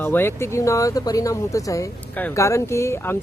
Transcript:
वैयक्तिक जीवनावर तर परिणाम होतच आहे. काय होतं? कारण की.